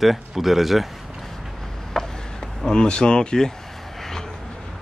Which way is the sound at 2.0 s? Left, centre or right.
Centre.